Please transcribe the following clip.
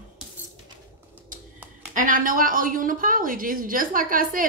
And I know I owe you an apology. It's just like I said,